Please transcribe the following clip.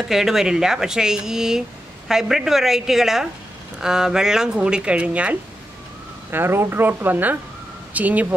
കേടുവരില്ല. പക്ഷേ ഈ ഹൈബ്രിഡ് വെറൈറ്റികൾ വെള്ളം കൂടിക്കഴിഞ്ഞാൽ റൂട്ട് റോട്ട് വന്ന് ചീഞ്ഞു.